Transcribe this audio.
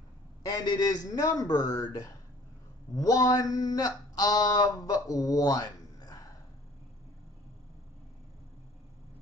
And it is numbered 1 of 1.